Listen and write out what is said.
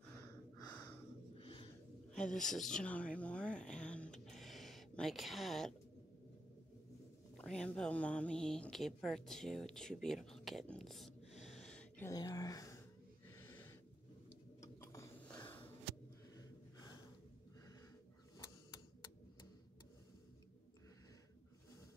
Hi, this is Janelle Moore, and my cat, Rambo Mommy, gave birth to two beautiful kittens. Here they are.